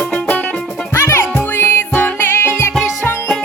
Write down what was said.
আরে দুইজনে একই সঙ্গে।